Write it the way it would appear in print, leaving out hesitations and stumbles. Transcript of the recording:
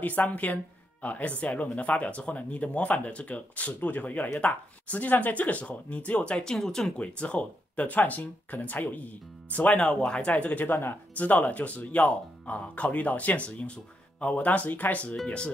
第三篇SCI 论文的发表之后呢，你的模仿的这个尺度就会越来越大。实际上在这个时候，你只有在进入正轨之后的创新可能才有意义。此外呢，我还在这个阶段呢，知道了就是要考虑到现实因素。我当时一开始也是。